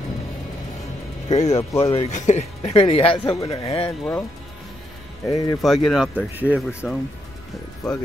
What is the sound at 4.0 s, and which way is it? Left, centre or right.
Speech, centre.